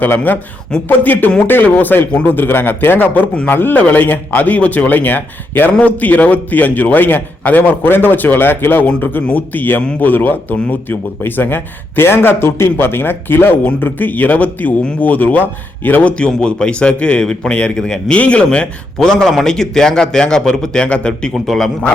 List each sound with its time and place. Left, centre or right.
0.9 s a man's voice: left
16.0 s a man's voice: centre
18.9 s a man's voice: centre
21.3 s a man's voice: centre